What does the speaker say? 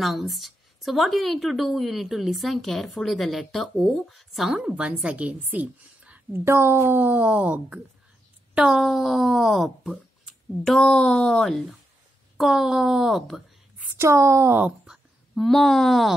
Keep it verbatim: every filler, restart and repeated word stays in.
Pronounced. So what you need to do, you need to listen carefully the letter O sound once again. See, dog, top, doll, cob, stop, mop.